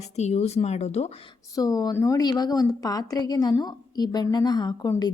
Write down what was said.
Use ಮಾಡೋದು. So ನೋಡಿ, ಇವಾಗ ಒಂದು ಪಾತ್ರೆಗೆ ನಾನು ಈ ಬೆಣ್ಣೆನ ಹಾಕ್ಕೊಂಡಿದ್ದೀನಿ.